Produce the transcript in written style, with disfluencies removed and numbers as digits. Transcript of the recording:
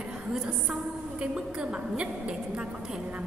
Hướng dẫn xong những cái bước cơ bản nhất để chúng ta có thể làm.